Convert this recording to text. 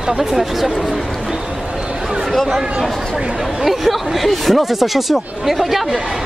En fait, c'est ma chaussure. C'est vraiment ma chaussure. Mais non. Mais non, c'est sa chaussure. Mais regarde.